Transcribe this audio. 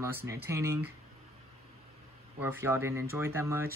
Most entertaining, or if y'all didn't enjoy it that much.